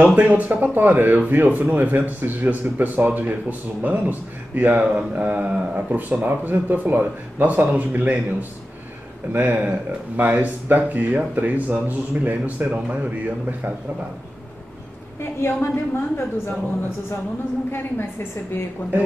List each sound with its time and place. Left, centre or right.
0.0 s a man's voice: right
12.6 s a man's voice: centre
15.4 s a woman's voice: left
17.6 s a woman's voice: left